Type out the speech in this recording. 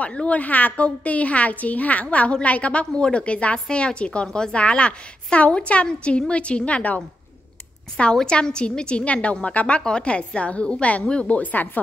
Luôn hàng công ty, hàng chính hãng, và hôm nay các bác mua được cái giá sale chỉ còn có giá là 699.000 đồng. 699.000 đồng mà các bác có thể sở hữu về nguyên một bộ sản phẩm.